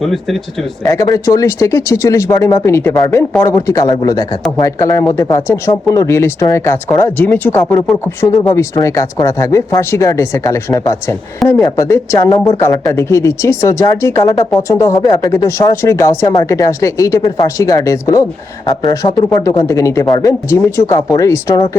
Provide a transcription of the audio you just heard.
40 থেকে 46। একেবারে 40 থেকে 46 বডি মাপে নিতে পারবেন। পরবর্তী কালারগুলো দেখাচ্ছে। হোয়াইট কালারের মধ্যে পাচ্ছেন সম্পূর্ণ রিয়েল স্টোনের কাজ করা, জিমিচু কাপড়ের উপর খুব সুন্দরভাবে স্টোনের কাজ করা থাকবে। ফার্সি গাড়া ড্রেসের কালেকশনে পাচ্ছেন। আমি আপনাদের 4 নম্বর কালারটা দেখিয়ে দিচ্ছি। সো যার যে কালারটা পছন্দ হবে, আপনাকে কিন্তু সরাসরি গাউসিয়া মার্কেটে আসলে এই টাইপের ফার্সি গাড়া ড্রেসগুলো আপনারা শতরূপার দোকান থেকে নিতে পারবেন। জিমিচু কাপড়ের স্টোন।